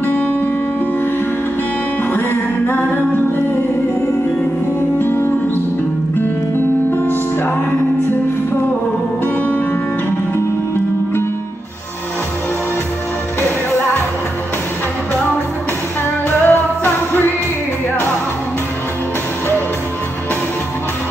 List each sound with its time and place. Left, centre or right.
0.0 s music: left
2.1 s music: left
4.9 s music: left
6.9 s music: left
16.3 s music: left